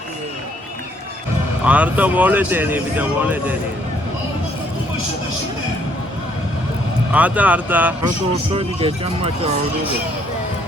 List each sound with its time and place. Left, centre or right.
1.6 s speech: centre
7.1 s speech: centre
8.3 s speech: right